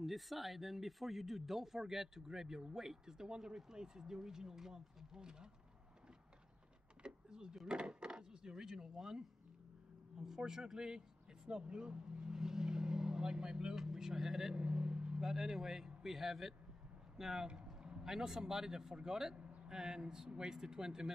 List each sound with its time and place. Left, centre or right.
0.0 s speech: centre
7.0 s power windows: right
7.6 s speech: right
10.2 s speech: centre
14.6 s vehicle: right
15.1 s speech: centre